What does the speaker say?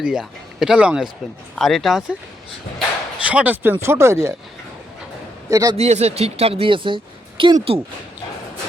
Area, এটা long span, আর এটা আছে শর্ট স্প্যান, ছোটো এরিয়া। এটা দিয়েছে, ঠিকঠাক দিয়েছে, কিন্তু।